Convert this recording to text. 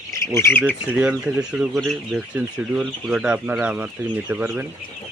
ওষুধের সিরিয়াল থেকে শুরু করে ভ্যাকসিন শিডিউল পুরোটা আপনারা আমার থেকে নিতে পারবেন।